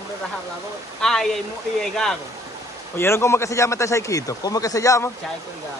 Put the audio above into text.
Hombre hablador. Ah, y el gago. ¿Oyeron cómo que se llama este chaiquito? ¿Cómo que se llama? Chaico el gago.